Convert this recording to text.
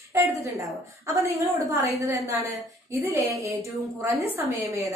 എടുത്തിട്ടുണ്ടാവുക. അപ്പൊ നിങ്ങളോട് പറയുന്നത് എന്താണ്? ഇതിലെ ഏറ്റവും കുറഞ്ഞ സമയം ഏതാണ്?